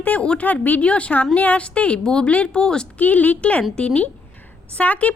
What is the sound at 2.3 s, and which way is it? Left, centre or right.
Speech, left.